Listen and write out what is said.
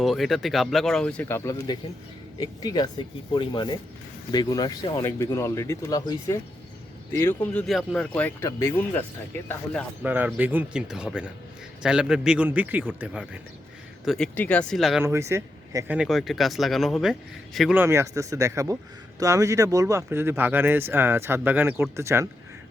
তো এটাতে গাবলা করা হয়েছে। গাবলাতে দেখেন একটি গাছে কি পরিমাণে বেগুন আসছে, অনেক বেগুন অলরেডি তোলা হয়েছে। তো এরকম যদি আপনার কয়েকটা বেগুন গাছ থাকে তাহলে আপনার আর বেগুন কিনতে হবে না, চাইলে আপনি বেগুন বিক্রি করতে পারবেন। তো একটি গাছই লাগানো হয়েছে, এখানে কয়েকটা গাছ লাগানো হবে, সেগুলো আমি আস্তে আস্তে দেখাবো। তো আমি যেটা বলবো, আপনি যদি বাগানে ছাদ বাগানে করতে চান।